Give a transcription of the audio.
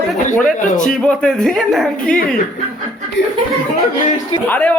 ওরে একটু চিবোতে দে নাকি? আরে।